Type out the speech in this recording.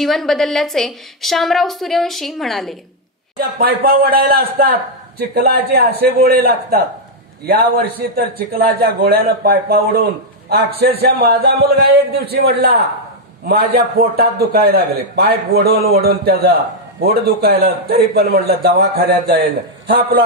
जीवन बदलल्याचे शामराव सूर्यवंशी म्हणाले. पायपा वडायला असतात, चिखलाचे असे गोळे लागतात. या वर्षी तर चिखलाच्या गोळ्यानं पायपा ओढून अक्षरशः माझा मुलगा एक दिवशी म्हटला, माझ्या पोटात दुखायला लागले, पाईप ओढून ओढून त्याचा पोट दुखायला, तरी पण म्हटलं दवाखान्यात जाईल. हा प्लॉट.